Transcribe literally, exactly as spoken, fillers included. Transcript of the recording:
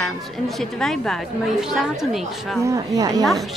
En dan zitten wij buiten, maar je verstaat er niks van. Ja, ja, ja. En lachen.